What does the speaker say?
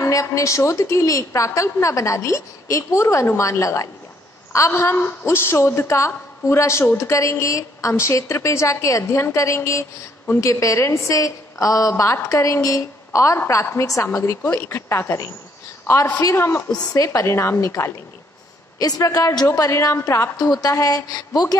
हमने अपने शोध के लिए एक प्राकल्पना बना ली, एक पूर्व अनुमान लगा लिया। अब हम उस शोध का पूरा शोध करेंगे, हम क्षेत्र पे जाके अध्ययन करेंगे, उनके पेरेंट्स से बात करेंगे और प्राथमिक सामग्री को इकट्ठा करेंगे और फिर हम उससे परिणाम निकालेंगे। इस प्रकार जो परिणाम प्राप्त होता है वो क्या